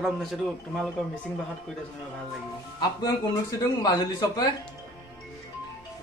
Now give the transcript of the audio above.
অলপ নাচিটো তোমালোকৰ মিচিং ভাষাত কৈ দিয়াচোন, ভাল লাগিব। Appíngém kumríksudung Majuli sopé.